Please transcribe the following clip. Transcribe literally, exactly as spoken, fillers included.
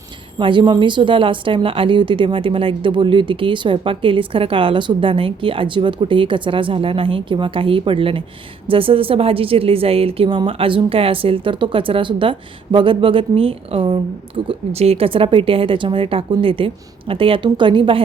माझी मम्मीसुद्धा लास्ट टाईमला आली होती तेव्हा ती मला एकदा बोलली होती की स्वयंपाक केलीस खरं कळालासुद्धा नाही की अजिबात कुठेही कचरा झाला नाही किंवा काहीही पडलं नाही. जसं जसं भाजी चिरली जाईल किंवा मग अजून काय असेल तर तो कचरासुद्धा बघत बघत मी जे कचरा पेटी आहे त्याच्यामध्ये टाकून देते. आता यातून कणी बाहेर.